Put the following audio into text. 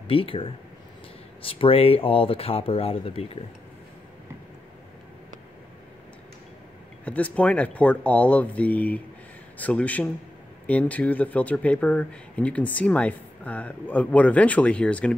beaker, spray all the copper out of the beaker. At this point, I've poured all of the solution into the filter paper, and you can see my what eventually here is going to